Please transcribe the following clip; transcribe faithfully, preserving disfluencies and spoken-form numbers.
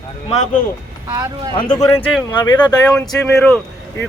మాకు. అందు గురించి మా మీద దయ ఉంచి మీరు ఈ.